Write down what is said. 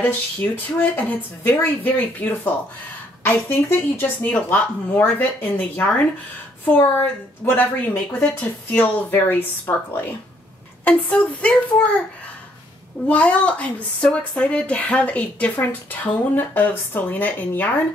Reddish hue to it, and it's very, very beautiful. I think that you just need a lot more of it in the yarn for whatever you make with it to feel very sparkly. And so therefore, while I'm so excited to have a different tone of Stellina in yarn,